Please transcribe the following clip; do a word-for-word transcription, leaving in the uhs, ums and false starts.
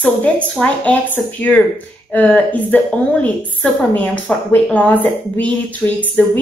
So that's why Exipure uh, is the only supplement for weight loss that really treats the